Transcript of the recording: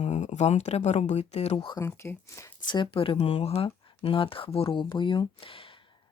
Вам треба робити руханки. Це перемога над хворобою.